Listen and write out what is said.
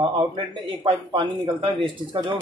Outlet में एक pipe पानी निकलता है वेस्टेज का, जो।